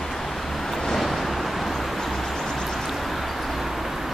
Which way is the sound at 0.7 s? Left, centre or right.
Centre.